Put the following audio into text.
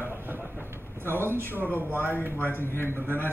So I wasn't sure about why we're inviting him, but then I